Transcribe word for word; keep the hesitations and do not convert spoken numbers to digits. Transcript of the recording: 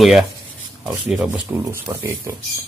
Ya, harus direbus dulu seperti itu.